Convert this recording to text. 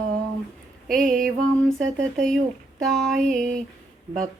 एवं सततयुक्ता ये.